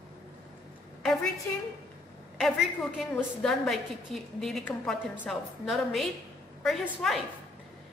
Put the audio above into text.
Every cooking was done by Didi Kempot himself, not a maid or his wife.